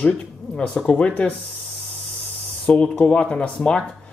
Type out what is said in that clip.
Соковите, солодкувате на смак.